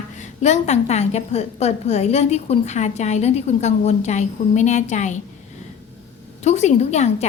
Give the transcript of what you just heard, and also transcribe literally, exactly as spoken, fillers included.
เรื่องต่างๆ จะเปิดเผยเรื่องที่คุณคาใจ เรื่องที่คุณกังวลใจ คุณไม่แน่ใจ ทุกสิ่งทุกอย่างจะ